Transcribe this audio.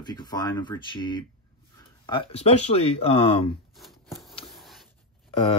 If you can find them for cheap, especially.